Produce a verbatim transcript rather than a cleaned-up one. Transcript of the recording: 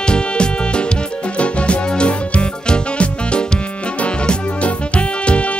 (no speech)